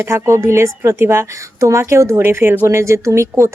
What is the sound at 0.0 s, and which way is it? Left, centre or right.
A woman's voice, right.